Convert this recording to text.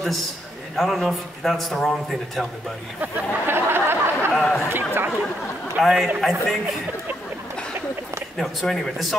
This, I don't know if that's the wrong thing to tell me, buddy. Keep talking. I think, no, so anyway, this